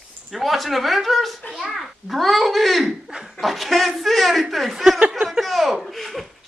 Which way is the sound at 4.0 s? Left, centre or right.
Centre.